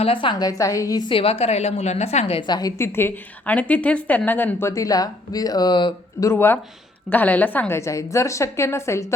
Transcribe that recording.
मला सांगायचं आहे, ही सेवा करायला मुलांना सांगायचं आहे तिथे, आणि तिथेच त्यांना गणपतीला दुर्वा घालायला सांगायचं आहे. जर शक्य नसेल तर.